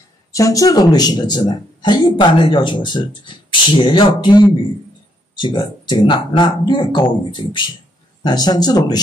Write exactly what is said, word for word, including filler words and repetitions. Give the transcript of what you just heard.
像这种类型的痣呢，它一般的要求是撇要低于这个这个捺，捺略高于这个撇。那像这种类型。